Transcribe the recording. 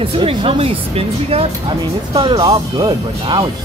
Considering how many spins we got? I mean, it started off good, but now it's